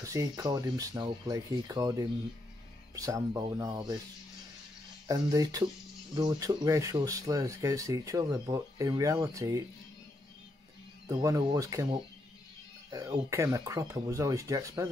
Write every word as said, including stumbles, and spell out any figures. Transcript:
Because he called him Snowflake, he called him Sambo and all this. And they took they took racial slurs against each other, but in reality, the one who always came up, uh, who came a cropper was always Jack Smetherton.